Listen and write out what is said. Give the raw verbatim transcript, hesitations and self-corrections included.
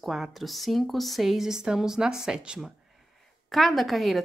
quatro, cinco, seis, estamos na sétima. Cada carreira